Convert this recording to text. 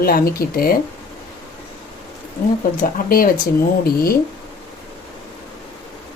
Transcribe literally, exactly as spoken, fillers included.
அமுக்கிட்டு இன்னும் கொஞ்சம் அப்படியே வச்சு மூடி.